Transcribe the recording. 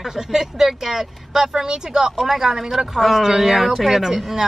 Actually, they're good. But for me to go, oh my god, let me go to Carl's Jr. real quick. No.